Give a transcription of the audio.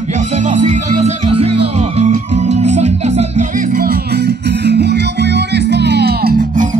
Ya se pasito, ya se pasito. Salta, salta, avispa. Muyo, muyo, avispa.